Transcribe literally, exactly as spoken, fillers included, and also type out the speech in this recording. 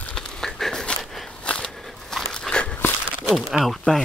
Oh, ow, bang.